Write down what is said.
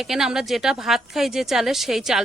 এখানে আমরা যেটা ভাত খাই যে চালে, সেই চাল।